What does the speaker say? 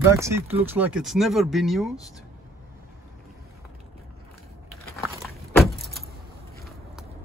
Back seat looks like it's never been used.